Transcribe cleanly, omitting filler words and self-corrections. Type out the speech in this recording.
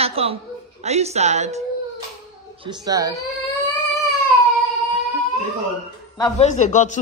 Come. Are you sad? She's sad. Now, voice they got to.